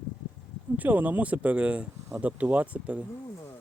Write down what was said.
Ну чого, вона мусить переадаптуватися, Ну, вона.